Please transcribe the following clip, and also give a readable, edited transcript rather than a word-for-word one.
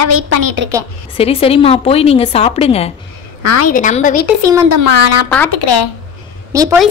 Wait பண்ணிட்டு இருக்கேன். சரி சரிம்மா, போய் நீங்க சாப்பிடுங்க. இது நம்ம வீட்டு சீமந்தம்மா, நான் பாத்துக்கிறேன். நீ போய்.